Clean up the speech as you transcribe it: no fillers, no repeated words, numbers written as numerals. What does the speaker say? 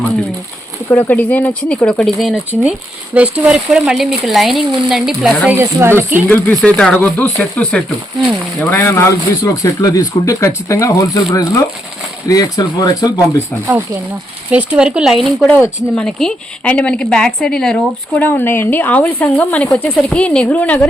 ఇది. ఇక్కడ ఒక డిజైన్ వచ్చింది, ఇక్కడ ఒక డిజైన్ వచ్చింది. వెస్ట్ వరకు కూడా మళ్ళీ మీకు లైనింగ్ ఉందండి ప్లస్ సైజెస్ వాళ్ళకి. సింగిల్ పీస్ అయితే అడగొద్దు, set to set. ఎవరైనా నాలుగు పీసులు ఒక సెట్ లో తీసుకుంటే ఖచ్చితంగా హోల్సేల్ ప్రైస్ లో 3XL, 4XL పంపిస్తాను. ఓకే అన్న. వెస్ట్ వరకు లైనింగ్ కూడా వచ్చింది మనకి. అండ్ మనకి బ్యాక్ సైడ్ ఇలా రోప్స్ కూడా ఉన్నాయండి. ఆవుల సంఘం మనకి వచ్చేసరికి నెహ్రూ నగర్.